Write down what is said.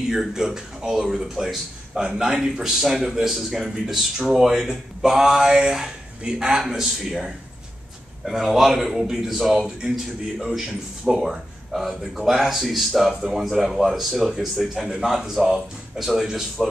Your gook all over the place. 90% of this is going to be destroyed by the atmosphere, and then a lot of it will be dissolved into the ocean floor. The glassy stuff, the ones that have a lot of silicates, they tend to not dissolve, and so they just float.